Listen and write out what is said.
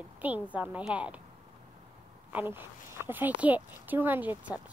things on my head. I mean, if I get 200 subs.